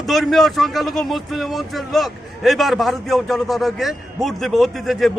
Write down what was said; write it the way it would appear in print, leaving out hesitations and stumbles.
ধর্মীয় সংখ্যালঘু মুসলিম অংশের লোক এবার ভারতীয় জনতা দলকে ভোট দেবে। অতীতে যে।